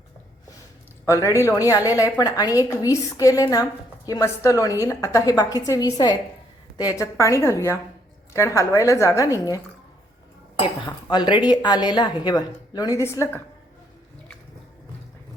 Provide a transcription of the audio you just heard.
Already लोणी आलेलं आहे, पण आणि एक 20 केले ना की मस्त लोणी येईल. आता हे बाकीचे 20 आहेत ते याच्यात पाणी घालूया, कारण हलवायला जागा नाही आहे. हे पहा, ऑलरेडी आलेलं आहे. हे पहा, लोणी दिसलं का?